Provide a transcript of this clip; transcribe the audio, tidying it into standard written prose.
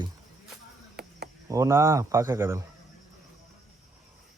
ও না, পাকা কাঁঠাল।